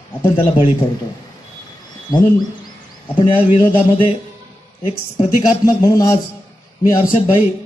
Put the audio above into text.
आपण त्याला बळी पडतो. म्हणून आपण या विरोधामध्ये एक प्रतिकात्मक म्हणून आज मी अर्शदभाई.